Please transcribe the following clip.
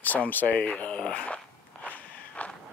Some say